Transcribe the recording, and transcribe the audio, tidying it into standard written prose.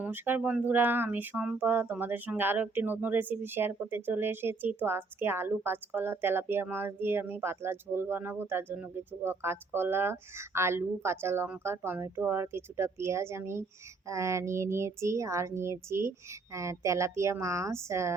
নমস্কার বন্ধুরা, আমি শম্পা, তোমাদের সঙ্গে আরও একটি নতুন রেসিপি শেয়ার করতে চলে এসেছি। তো আজকে আলু, কাঁচকলা, তেলাপিয়া মাছ দিয়ে আমি পাতলা ঝোল বানাবো। তার জন্য কিছু কাঁচকলা, আলু, কাঁচা লঙ্কা, টমেটো আর কিছুটা পেঁয়াজ আমি নিয়ে নিয়েছি। আর নিয়েছি তেলাপিয়া মাছ।